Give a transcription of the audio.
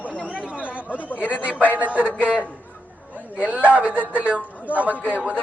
இறுதி பயணத்திற்கு எல்லா விதத்திலும் நமக்கு உதவி.